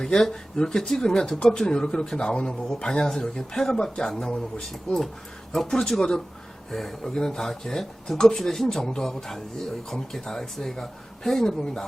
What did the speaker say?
이렇게 찍으면 등껍질은 이렇게 이렇게 나오는 거고 방향에서 여기는 폐가밖에 안 나오는 곳이고, 옆으로 찍어도 예, 여기는 다 이렇게 등껍질의 흰 정도하고 달리 여기 검게 다 엑스레이가 폐에 있는 부분이.